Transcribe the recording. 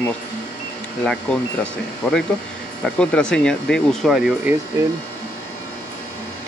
La contraseña, ¿correcto? La contraseña de usuario es el